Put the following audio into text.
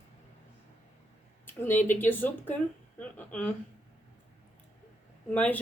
У неї такі зубки. Майже.